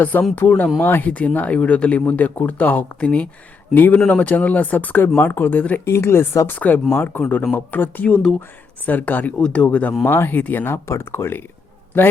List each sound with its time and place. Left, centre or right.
0.0 s speech: left
6.5 s speech: left